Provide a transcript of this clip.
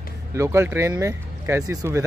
Local train में कैसी सुविधा।